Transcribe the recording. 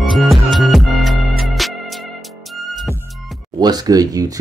What's good, YouTube?